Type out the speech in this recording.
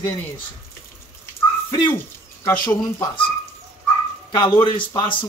Verem isso. Frio, cachorro não passa. Calor, eles passam.